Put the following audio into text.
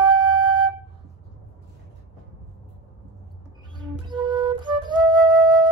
(no speech)